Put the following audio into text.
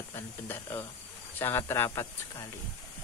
Bentar, oh, sangat rapat sekali.